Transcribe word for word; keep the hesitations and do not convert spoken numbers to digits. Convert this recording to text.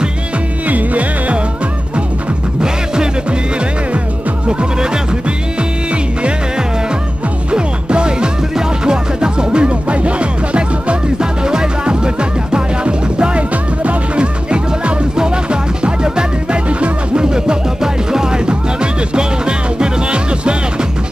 Me, yeah. Right to the feeling. So come in and dance with me, yeah. Come on. Noise for the hardcore, I said that's what we want, right? So make some noise and the raver, we take it higher. Noise for the mongoose, E double L with the small outside. Are you ready, ready, crew, as we whip up the baseline? And we just go down with the mind yourself.